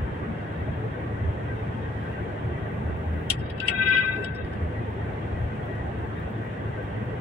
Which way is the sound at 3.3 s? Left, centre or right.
Left.